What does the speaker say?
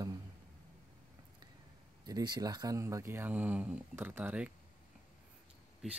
Jadi silahkan bagi yang tertarik bisa.